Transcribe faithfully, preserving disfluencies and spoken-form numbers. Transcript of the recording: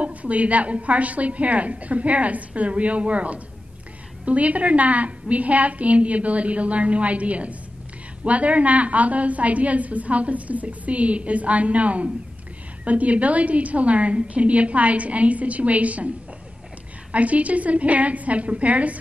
Hopefully that will partially prepare us for the real world. Believe it or not, we have gained the ability to learn new ideas. Whether or not all those ideas will help us to succeed is unknown. But the ability to learn can be applied to any situation. Our teachers and parents have prepared us.